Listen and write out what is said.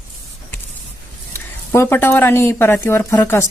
पोळपाटावर आणि परातीवर फरक असतो.